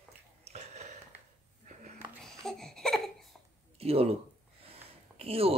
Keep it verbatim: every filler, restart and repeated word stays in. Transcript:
কি হলো? কি?